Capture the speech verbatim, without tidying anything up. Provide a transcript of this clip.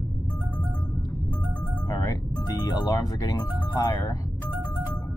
All right, the alarms are getting higher.